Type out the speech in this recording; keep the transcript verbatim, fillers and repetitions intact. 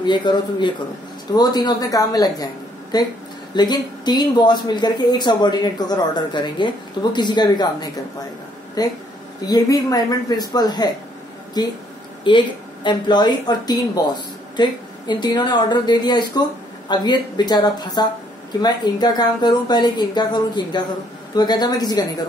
ये करो, तुम ये करो, तो वो तीनों अपने काम में लग जाएंगे, ठीक। लेकिन तीन बॉस मिलकर के एक सबऑर्डिनेट को अगर ऑर्डर करेंगे तो वो किसी का भी काम नहीं कर पाएगा, ठीक। तो ये भी एक मैनेजमेंट प्रिंसिपल है कि एक एम्प्लॉय और तीन बॉस, ठीक, इन तीनों ने ऑर्डर दे दिया इसको, अब ये बेचारा फंसा कि मैं इनका काम करूं पहले कि इनका करूं कि इनका करूं, तो वो कहता है मैं किसी का नहीं करूं।